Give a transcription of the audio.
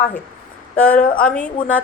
आहेत. तर आम्ही उन्हात.